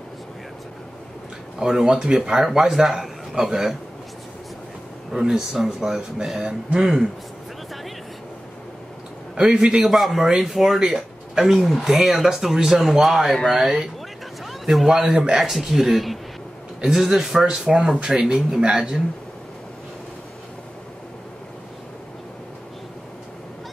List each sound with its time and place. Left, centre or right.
1.6 s a man's voice: centre
5.1 s speech: centre
9.4 s speech: centre
9.8 s speech: centre
14.4 s a sound: centre
14.9 s speech: centre